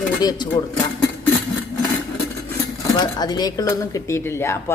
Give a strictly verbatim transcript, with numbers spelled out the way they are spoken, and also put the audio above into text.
മൂടി വെച്ച് കൊടുക്കാം. അപ്പോൾ അതിലേക്കുള്ളൊന്നും കിട്ടിയിട്ടില്ല. അപ്പോൾ.